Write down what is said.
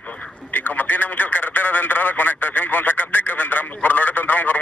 Y como tiene muchas carreteras de entrada, conectación con Zacatecas, entramos por Loreto, entramos por